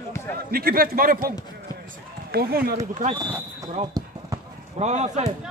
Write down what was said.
Niki, brate, Марио, помогни, Марио, до край. Браво. Браво, Насе.